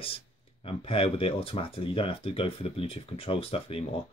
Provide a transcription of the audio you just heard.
and pair with it automatically. You don't have to go through the Bluetooth control stuff anymore.